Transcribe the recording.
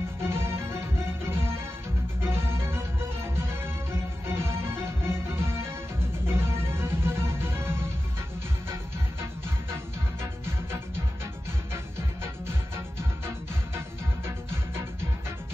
(no speech)